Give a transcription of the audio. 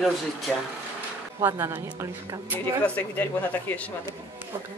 Życia. Ładna, no nie? Oliwka. Nie, krosek widać, bo ona takie jeszcze ma takie.